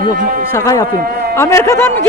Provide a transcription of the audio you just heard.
Yok, şaka yapayım. Amerika'dan mı?